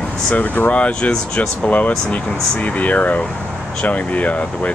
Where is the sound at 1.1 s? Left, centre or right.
Centre.